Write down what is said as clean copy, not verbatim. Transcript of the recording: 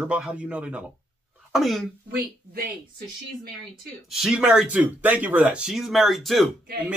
About how do you know they don't? I mean, wait, they. So she's married too. She's married too. Thank you for that. She's married too. Okay.